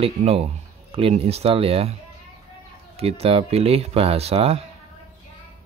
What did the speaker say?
Klik no, clean install ya. Kita pilih bahasa.